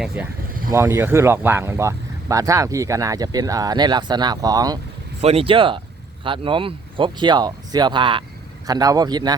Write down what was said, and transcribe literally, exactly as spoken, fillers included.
จังซี่มองนี่ก็คือหลอกว่างแมันบ่บาททางพี่ก็น่าจะเป็นอ่าในลักษณะของเฟอร์นิเจอร์ขนมขบเคี้ยวเสื้อผ้าคันเดาบ่ผิดนะ